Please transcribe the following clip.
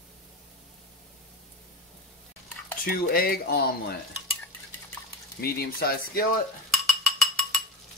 2 egg omelet. Medium-sized skillet.